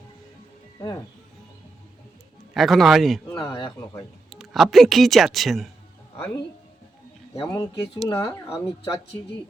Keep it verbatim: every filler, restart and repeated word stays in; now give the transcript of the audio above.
হ্যাঁ। এখনো হয়নি? না, এখনো হয়নি। আপনি কি চাচ্ছেন? আমি এমন কিছু না, আমি চাচ্ছি যে।